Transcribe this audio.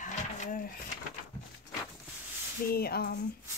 Have the